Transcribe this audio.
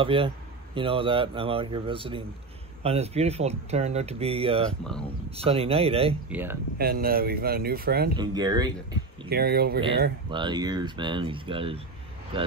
Love you. You know that. I'm out here visiting on this beautiful, turned out to be sunny night, eh? Yeah. And we've got a new friend. And Gary. Gary over here. A lot of years, man. He's got his